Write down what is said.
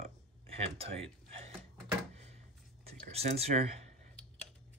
Hand tight. Take our sensor.